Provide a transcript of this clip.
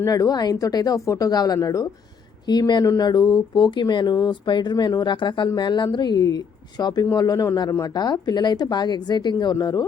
ఉన్నాడు, ఆయనతో అయితే ఒక ఫోటో కావాలన్నాడు. He man ఉన్నాడు, పోకీ man, spider man, రకరకాల మ్యాన్లు అందరూ ఈ షాపింగ్ మాల్లోనే ఉన్నారన్నమాట. పిల్లలు అయితే బాగా ఎగ్జైటింగ్గా ఉన్నారు.